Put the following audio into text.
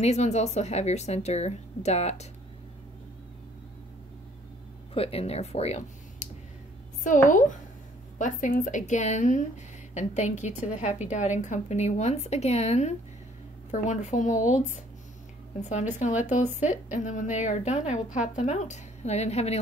These ones also have your center dot put in there for you. So, blessings again, and thank you to the Happy Dotting Company once again for wonderful molds. And so I'm just going to let those sit, and then when they are done, I will pop them out. And I didn't have any